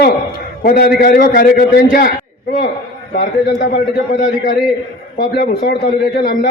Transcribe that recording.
पदाधिकारी व कार्यकर्त्यांच्या, सर्व भारतीय जनता पार्टीचे पदाधिकारी व आपल्या भुसावळ तालुक्याचे नामदार.